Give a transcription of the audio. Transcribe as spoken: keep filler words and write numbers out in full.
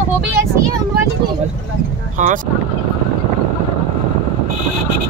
वो भी ऐसी है उन वाली भी। हाँ।